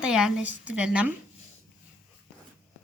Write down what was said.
Da yerleştirelim.